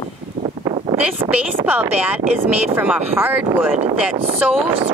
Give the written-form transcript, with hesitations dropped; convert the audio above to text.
This baseball bat is made from a hardwood that's so